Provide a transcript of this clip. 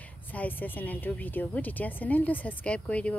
চাইছে চেনেলটোৰ ভিডিঅ'বোৰ, তেতিয়া চেনেলটো ছাবস্ক্ৰাইব কৰি দিব।